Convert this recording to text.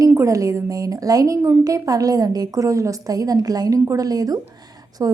కూడా లేదు. Main lining ఉంటే పర్లేదండి, ఎక్కువ రోజులు వస్తాయి. దానికి లైనింగ్ కూడా లేదు. సో.